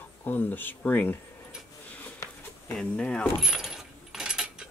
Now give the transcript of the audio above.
On the spring. And now